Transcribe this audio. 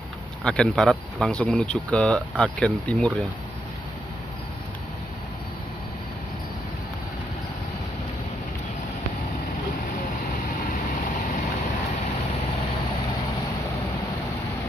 Agen Barat langsung menuju ke Agen Timur ya.